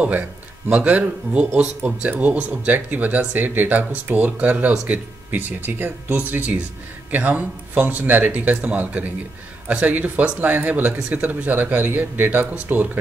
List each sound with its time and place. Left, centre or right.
0.0 s speech: right